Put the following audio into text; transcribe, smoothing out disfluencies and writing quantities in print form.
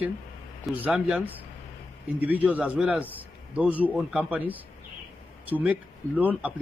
To Zambians, individuals as well as those who own companies, to make loan applications.